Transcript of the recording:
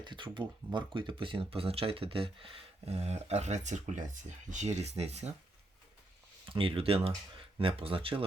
Трубу, маркуйте постійно, позначайте, де рециркуляція. Є різниця, і людина не позначила.